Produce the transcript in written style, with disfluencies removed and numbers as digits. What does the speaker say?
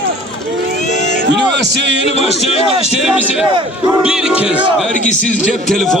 Üniversiteye yeni başlayan gençlerimize bir kez vergisiz cep telefonu.